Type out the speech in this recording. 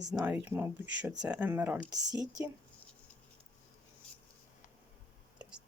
Знають, мабуть, що це Emerald City.